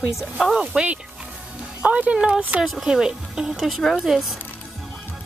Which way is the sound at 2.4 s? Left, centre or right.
Right.